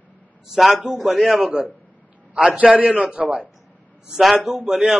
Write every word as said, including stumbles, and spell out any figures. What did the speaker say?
સાધુ બન્યા વગર આચાર્ય ન થવાય. સાધુ બન્યા.